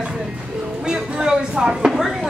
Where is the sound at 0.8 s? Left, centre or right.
Centre.